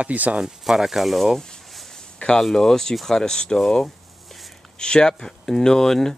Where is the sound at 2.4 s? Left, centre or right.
Centre.